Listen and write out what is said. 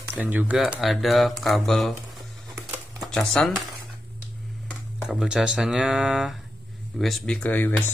Dan juga ada kabel casan. Kabel casannya USB ke USB.